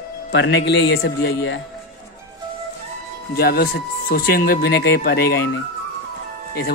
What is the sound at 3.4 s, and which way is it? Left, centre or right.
Speech, left.